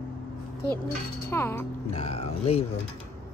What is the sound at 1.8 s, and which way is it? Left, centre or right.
Speech, left.